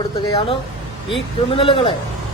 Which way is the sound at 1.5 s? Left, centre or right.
Centre.